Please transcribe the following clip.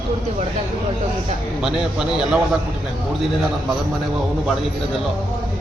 ಪೂರ್ತಿ ಹೊಡೆದಾಕ್ಬಿಟ್ಟು ಹೊರ್ಟೋಗ್ಬಿಟ್ಟ. ಮನೆ ಮನೆ ಎಲ್ಲ ಹೊಡೆದಾಕ್ಬಿಟ್ಟಿದೆ. 3 ದಿನದಿಂದ ನನ್ನ ಮಗನ ಮನೆಗೂ ಅವನು ಬಾಡಿಗೆಗಿರೋದೆಲ್ಲೋ.